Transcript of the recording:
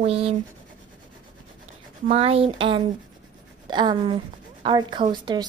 Mine and ArtCoaster's